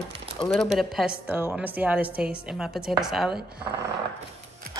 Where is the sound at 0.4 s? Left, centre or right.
Centre.